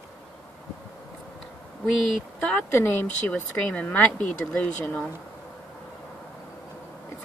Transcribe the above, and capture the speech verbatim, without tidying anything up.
We thought the name she was screaming might be delusional. It's